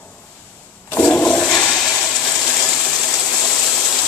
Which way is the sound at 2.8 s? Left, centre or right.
Centre.